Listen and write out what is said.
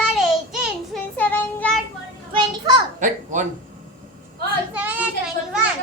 Are 18, 3 7 are 24. Right, 1. 3 7 are 21.